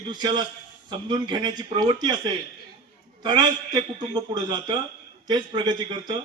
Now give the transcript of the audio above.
दुसऱ्याला समजून घेण्याची प्रवृत्ती असेल तरच ते कुटुंब पुढे जातं, तेच प्रगती करतं.